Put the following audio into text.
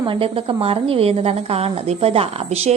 മണ്ടേ കൂടെ ഒക്കെ മറിഞ്ഞു വീഴുന്നതാണ് കാണുന്നത്. ഇപ്പോൾ ഇത് അഭിഷേക്.